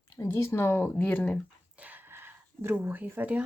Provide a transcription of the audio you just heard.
Дійсно вірним. Другий варіант.